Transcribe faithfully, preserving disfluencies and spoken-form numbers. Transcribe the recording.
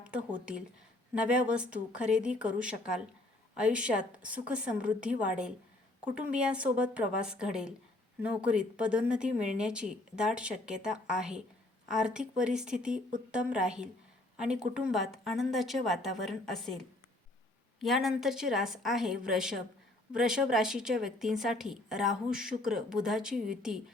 होतील. नव्या वस्तू खरेदी करू शकाल. आयुष्यात सुखसमृद्धी वाढेल. कुटुंबियांसोबत प्रवास घडेल. नोकरीत पदोन्नती मिळण्याची दाट शक्यता आहे. आर्थिक परिस्थिती उत्तम राहील आणि कुटुंबात आनंदाचे वातावरण असेल. यानंतरची रास आहे वृषभ. वृषभ राशीच्या व्यक्तींसाठी राहू, शुक्र, बुधाची युती.